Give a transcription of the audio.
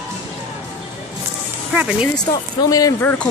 Crap, I need to stop filming in vertical.